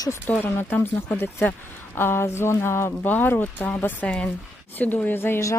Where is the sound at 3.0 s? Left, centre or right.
Left.